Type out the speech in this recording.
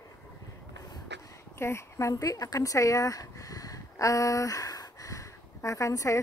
Oke, nanti akan saya